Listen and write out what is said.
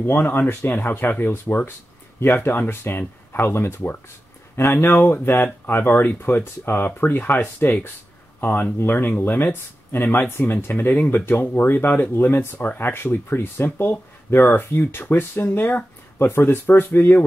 Want to understand how calculus works, you have to understand how limits works. And I know that I've already put pretty high stakes on learning limits, and it might seem intimidating, but don't worry about it. Limits are actually pretty simple. There are a few twists in there, but for this first video,